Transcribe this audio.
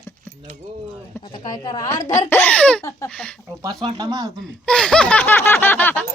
आता काय करा, अर्धर. पाच वाटला माझा तुम्ही.